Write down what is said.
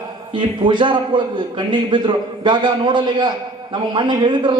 ಈ ಪೂಜಾರಪ್ಪಗಳಿಗೆ ಕಣ್ಣಿಗೆ ಬಿದ್ರು. ಗಾಗ ನೋಡಲ್ಲೀಗ ನಮಗೆ ಮೊನ್ನೆ ಹೇಳಿದ್ರಲ್ಲ.